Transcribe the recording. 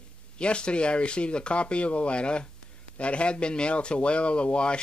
Yesterday I received a copy of a letter that had been mailed to Whale of the Wash.